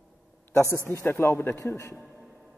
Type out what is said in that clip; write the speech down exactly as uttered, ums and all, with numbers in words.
Das ist nicht der Glaube der Kirche.